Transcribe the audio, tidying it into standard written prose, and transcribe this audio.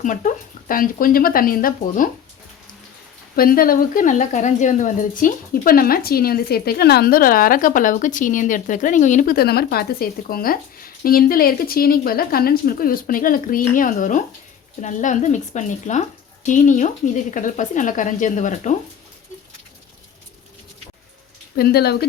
மட்டும் கொஞ்சமாக தண்ணி இருந்தால் போதும். இப்போ இந்த அளவுக்கு நல்லா கரைஞ்சி வந்து வந்துருச்சு. இப்போ நம்ம சீனி வந்து சேர்த்துக்கலாம். நான் வந்து ஒரு அரை கப் அளவுக்கு சீனி வந்து எடுத்துருக்கிறேன். நீங்கள் இனிப்புக்கு தகுந்த மாதிரி பார்த்து சேர்த்துக்கோங்க. நீங்கள் இந்த லேயருக்கு சீனிக்கு பதிலாக கண்டென்ஸ் மில்க்கும் யூஸ் பண்ணிக்கலாம். நல்லா க்ரீமியாக வந்து வரும். இப்போ நல்லா வந்து மிக்ஸ் பண்ணிக்கலாம். சீனியும் இதுக்கு கடல் பாசி நல்லா கரைஞ்சி வந்து வரட்டும். இப்போ இந்த அளவுக்கு.